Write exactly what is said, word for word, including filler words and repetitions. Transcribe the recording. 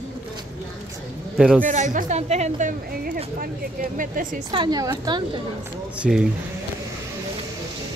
Pero, Pero hay bastante gente en, en ese parque que mete cizaña bastante. Sí.